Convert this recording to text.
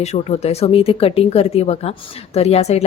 Shoot होतोय. So मी इथे cutting करते बघा. तर या साईडला.